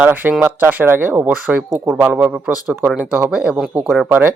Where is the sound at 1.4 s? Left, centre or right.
Centre.